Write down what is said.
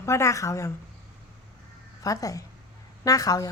ว่าหน้าขาวยัง ฟ้าใส หน้าขาวยัง